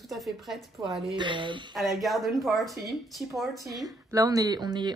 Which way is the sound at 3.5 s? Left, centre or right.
Centre.